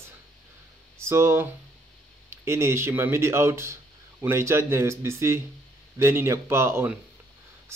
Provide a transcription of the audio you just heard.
So hii ni shimo MIDI out, unaicharge na USB-C, then hii ni ya kupower on.